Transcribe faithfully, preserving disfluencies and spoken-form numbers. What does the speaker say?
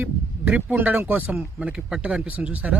Grip ఉండడం కోసం మనకి పట్టు కనిపిస్తుంది చూసారా.